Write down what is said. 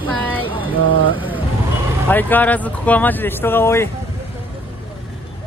相変わらずここはマジで人が多い。